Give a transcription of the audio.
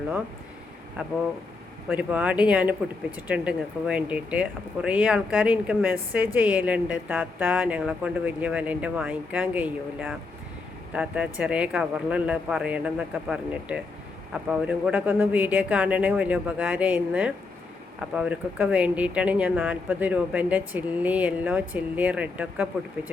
അപ്പോൾ ഒരുപാട് ഞാൻ പിടിപ്പിച്ചിട്ടുണ്ട് നിങ്ങൾക്ക് വേണ്ടിയിട്ട്. അപ്പോൾ കുറേ ആൾക്കാർ എനിക്ക് മെസ്സേജ് ചെയ്യലുണ്ട്, താത്ത ഞങ്ങളെ കൊണ്ട് വലിയ വിലേന്റെ വാങ്ങിക്കാൻ കഴിയൂല, താത്ത ചെറിയ കവറിലുള്ളത് പറയണം എന്നൊക്കെ പറഞ്ഞിട്ട്. അപ്പോൾ അവരും കൂടെ ഒക്കെ ഒന്ന് വീഡിയോ കാണണമെങ്കിൽ വലിയ ഉപകാരം ഇന്ന്. അപ്പോൾ അവർക്കൊക്കെ വേണ്ടിയിട്ടാണ് ഞാൻ 40 രൂപേന്റെ chilli yellow, chilli റെഡൊക്കെ പിടിപ്പിച്ചിട്ടുള്ളത്.